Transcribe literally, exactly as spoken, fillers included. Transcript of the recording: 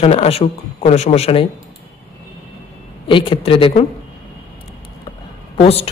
আসুক, কোনো সমস্যা নেই। এই ক্ষেত্রে দেখুন পোস্ট।